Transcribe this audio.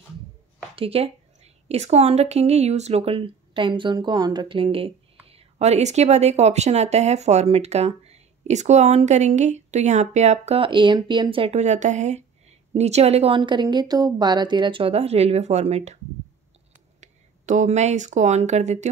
ठीक है। इसको ऑन रखेंगे, use local time zone को ऑन रख लेंगे। और इसके बाद एक ऑप्शन आता है फॉर्मेट का, इसको ऑन करेंगे तो यहाँ पे आपका AM PM set हो जाता है। नीचे वाले को ऑन करेंगे तो 12 13 14 रेलवे फॉर्मेट। तो मैं इसको ऑन कर देती हूँ।